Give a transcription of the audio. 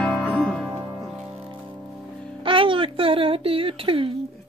I like that idea too.